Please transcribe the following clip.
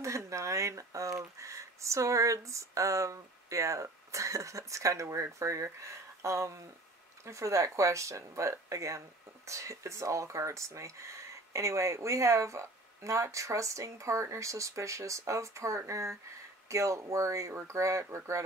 The Nine of Swords. Yeah, that's kind of weird for that question, but again, it's all cards to me. Anyway, we have not trusting partner, suspicious of partner, guilt, worry, regret, regret.